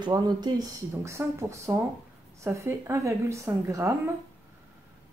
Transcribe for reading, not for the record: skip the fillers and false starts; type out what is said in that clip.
Pouvoir noter ici, donc 5%, ça fait 1,5 g.